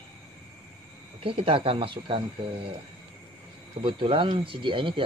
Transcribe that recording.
Oke, kita akan masukkan ke, kebetulan CGI-nya tidak.